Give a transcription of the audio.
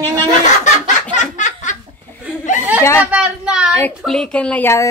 Ya, explíquenle, ya.